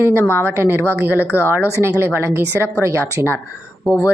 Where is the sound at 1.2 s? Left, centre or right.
Left.